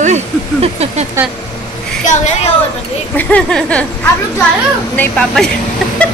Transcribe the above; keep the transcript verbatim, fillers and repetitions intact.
क्या हो गया, क्या हुआ? आप लोग जा रहे हो? नहीं पापा।